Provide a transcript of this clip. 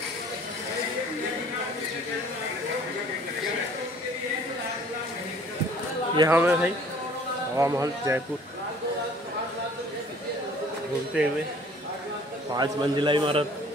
यहाँ में भाई हवा महल जयपुर घूमते हुए 5 मंजिला इमारत।